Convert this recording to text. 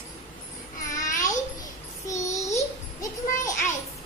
I see with my eyes.